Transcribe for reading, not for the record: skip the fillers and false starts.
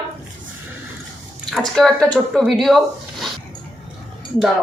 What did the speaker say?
আজকেও একটা ছোট্ট ভিডিও, দাঁড়াও।